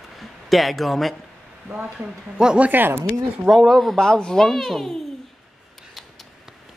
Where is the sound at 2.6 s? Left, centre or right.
Right.